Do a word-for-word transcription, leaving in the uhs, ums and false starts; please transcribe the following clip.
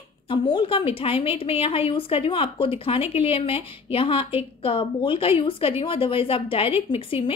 अमूल का मिठाई मेट मैं यहाँ यूज़ कर रही हूँ। आपको दिखाने के लिए मैं यहाँ एक बोल का यूज़ कर रही हूँ, अदरवाइज़ आप डायरेक्ट मिक्सी में।